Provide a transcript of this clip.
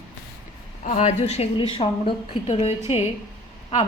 আজও সেগুলি সংরক্ষিত রয়েছে।